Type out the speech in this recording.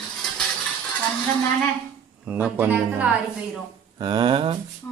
கொஞ்சம் தானே. இன்னும் கொஞ்ச நேரத்துல ஆறி போயிரும். ஆ.